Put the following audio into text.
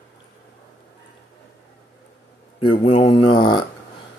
It will not.